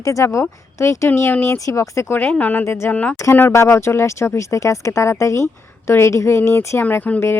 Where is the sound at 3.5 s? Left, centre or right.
Left.